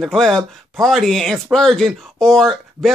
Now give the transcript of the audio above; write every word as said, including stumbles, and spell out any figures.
The club, partying and splurging, or